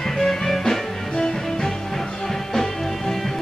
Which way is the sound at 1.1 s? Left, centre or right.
Centre.